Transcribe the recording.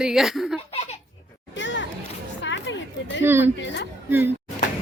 ಈಗ. ಹ್ಮ್.